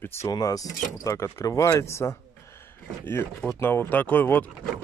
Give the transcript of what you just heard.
У нас вот так открывается. И вот на вот такой вот.